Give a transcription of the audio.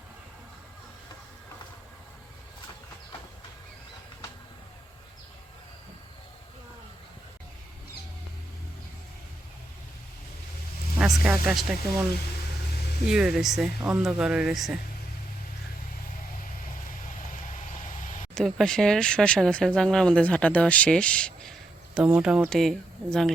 আজকে আকাশটা কেমন ই হয়ে রয়েছে, অন্ধকার হয়ে রয়েছে। তো ওই পাশের শসা গাছের জানলার মধ্যে ঝাঁটা দেওয়া শেষ, তো মোটামুটি জানলা।